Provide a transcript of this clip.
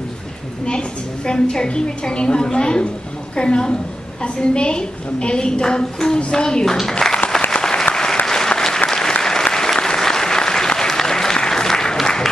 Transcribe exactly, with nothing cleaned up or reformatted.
Next, from Turkey returning homeland, Colonel Hasan Bey Elidokuzoglu.